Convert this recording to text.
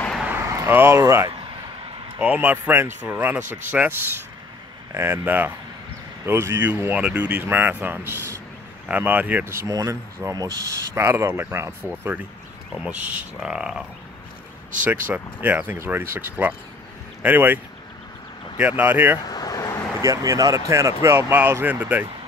All right. All my friends for Runna Success, and those of you who want to do these marathons, I'm out here this morning. It's almost started out like around 4:30, almost 6. Yeah, I think it's already 6 o'clock. Anyway, I'm getting out here to get me another 10 or 12 miles in today.